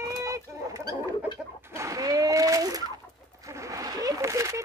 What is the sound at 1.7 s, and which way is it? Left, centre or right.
A child's voice, centre.